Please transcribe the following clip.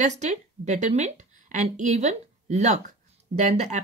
Interested, determined and even luck than the.